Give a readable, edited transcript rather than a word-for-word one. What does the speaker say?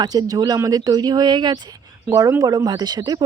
মাছের ঝোল আমাদের তৈরি হয়ে গেছে। গরম গরম ভাতের সাথে।